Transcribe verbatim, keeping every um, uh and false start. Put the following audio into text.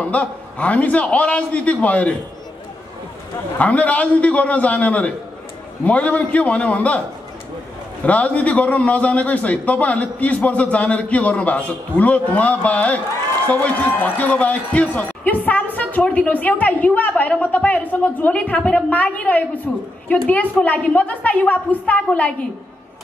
भन्दा हामी चाहिँ अराजनीतिक भयो रे, हामीले राजनीति गर्न जानेन रे। मैले पनि के भने भन्दा राजनीति गर्न नजानेकै सही, तपाईँहरूले तीस वर्ष जानेर के गर्नु भएको छ? धुलो धुवाँ बाहेक सबै चिज भत्केको बाहेक के छ? यो सांसद छोडिदिनुहोस्, एउटा युवा भएर म तपाईँहरूसँग झोली थापेर मागिरहेको छु यो देशको लागि, म जस्ता युवा पुस्ताको लागि।